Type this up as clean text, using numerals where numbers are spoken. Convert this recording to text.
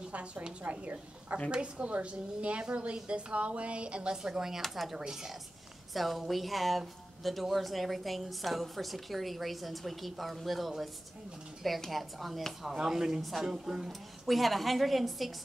Classrooms right here. Our preschoolers never leave this hallway unless they're going outside to recess. So we have the doors and everything, so for security reasons, we keep our littlest Bearcats on this hallway. How many children? We have 106.